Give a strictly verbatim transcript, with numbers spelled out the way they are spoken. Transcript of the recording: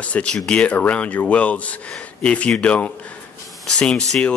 That you get around your welds if you don't seam seal.